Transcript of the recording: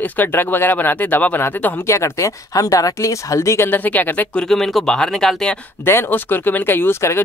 इसका ड्रग वगैरह बनाते हैं, दवा बनाते हैं, तो हम क्या करते हैं, हम डायरेक्टली इस हल्दी के अंदर से क्या करते हैं, कुरकुमिन को बाहर निकालते हैं, then उस कुरकुमिन का यूज करके।